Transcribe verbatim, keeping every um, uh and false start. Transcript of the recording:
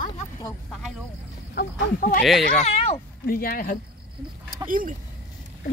Nhóc trường tay luôn. Không không không phải Ê vậy con. Đi ra hình. Im.